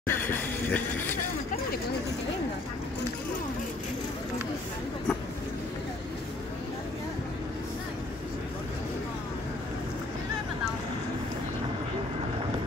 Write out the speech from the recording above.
Más tarde le podés decir que venga.